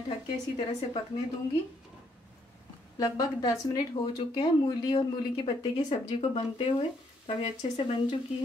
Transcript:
ढक के इसी तरह से पकने दूंगी। लगभग 10 मिनट हो चुके हैं मूली और मूली के पत्ते की सब्जी को बनते हुए, तो अभी अच्छे से बन चुकी है।